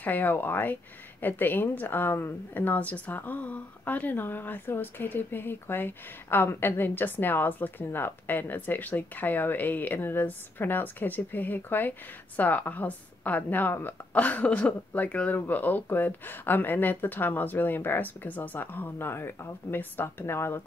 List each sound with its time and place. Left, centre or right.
0.0 s a woman's voice: left